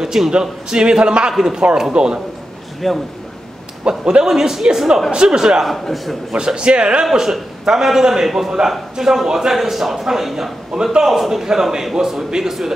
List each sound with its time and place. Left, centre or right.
0.0 s a man's voice: centre
2.8 s a man's voice: centre
4.0 s a man's voice: right
4.3 s a man's voice: centre
7.1 s a man's voice: centre
10.7 s a man's voice: centre
11.1 s a man's voice: centre